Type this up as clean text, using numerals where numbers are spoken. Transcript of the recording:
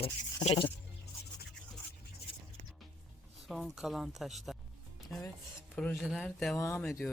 Son kalan taşlar. Evet, projeler devam ediyor.